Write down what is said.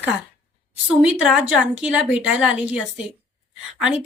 नमस्कार. सुमित्रा जानकीला भेटायला आलेली असते आणि.